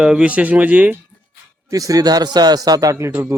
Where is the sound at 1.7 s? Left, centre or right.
Right.